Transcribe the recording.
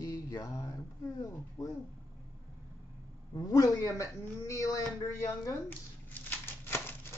Guy, William Nylander Young Guns.